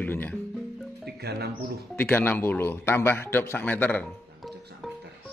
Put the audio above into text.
Dulunya 360. 360 tambah dop sak meter.